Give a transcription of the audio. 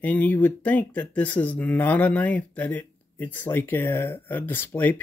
And you would think that this is not a knife, that it's like a display